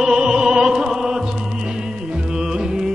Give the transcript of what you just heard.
쏟아지는.